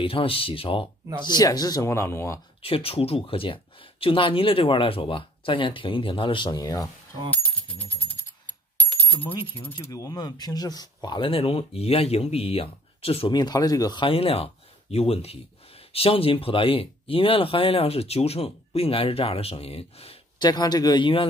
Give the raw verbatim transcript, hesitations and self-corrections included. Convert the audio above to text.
非常稀少，现实生活当中啊，却处处可见。就拿你的这块来说吧，咱先听一听他的声音啊。听听声音，这猛一听就跟我们平时花的那种一元硬币一样，这说明它的这个含银量有问题。镶金铺大银，银元的含银量是九成，不应该是这样的声音。再看这个银元。